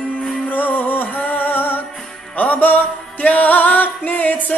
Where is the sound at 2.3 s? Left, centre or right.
Left.